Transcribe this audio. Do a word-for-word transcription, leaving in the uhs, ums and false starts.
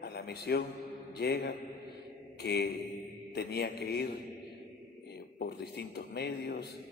A la misión llega que tenía que ir eh, por distintos medios.